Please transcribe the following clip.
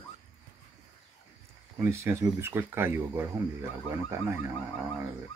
Com licença, meu biscoito caiu, agora arrumei, agora não cai mais não.